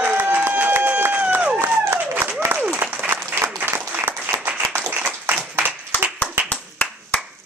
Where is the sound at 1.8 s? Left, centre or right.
Right.